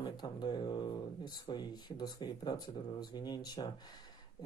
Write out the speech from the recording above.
Tam do swojej pracy, do rozwinięcia.